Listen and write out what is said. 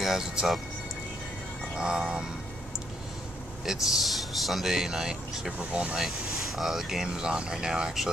Hey guys, what's up? It's Sunday night, Super Bowl night. The game is on right now, actually.